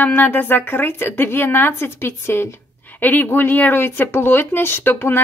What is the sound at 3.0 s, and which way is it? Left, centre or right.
Speech, left.